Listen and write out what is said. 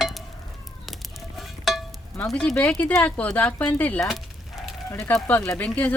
ಮಗುಚಿ ಬೇಕಿದ್ರೆ ಹಾಕ್ಬೋದು, ಹಾಕ್ಬಂತಿಲ್ಲ. ನೋಡಿ ಕಪ್ಪಾಗಲ್ಲ ಬೆಂಕಿ.